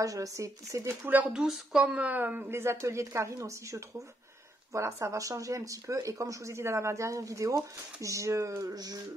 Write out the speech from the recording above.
C'est des couleurs douces comme les ateliers de Karine aussi, je trouve. Voilà, ça va changer un petit peu. Et comme je vous ai dit dans ma dernière vidéo, je,